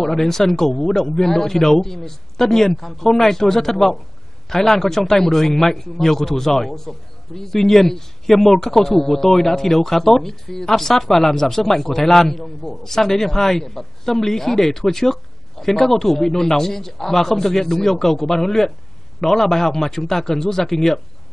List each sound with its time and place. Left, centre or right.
0.0 s speech: centre